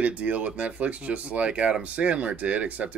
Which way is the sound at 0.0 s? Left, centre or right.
Right.